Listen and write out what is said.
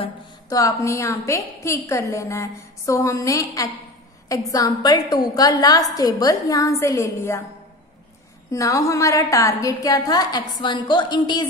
तो आपने यहाँ पे ठीक कर लेना है। सो हमने एग्जाम्पल 2 का लास्ट टेबल यहाँ से ले लिया। नाउ हमारा टारगेट क्या था, x1 को इंटीजर।